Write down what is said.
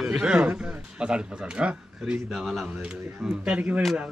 पछाडि पछाडि। रिस धमाला हुँदैछ।